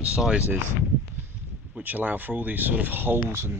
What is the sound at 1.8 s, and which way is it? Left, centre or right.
Speech, right.